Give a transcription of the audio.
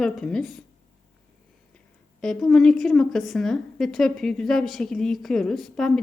Törpümüz. Bu manikür makasını ve törpüyü güzel bir şekilde yıkıyoruz. Ben bir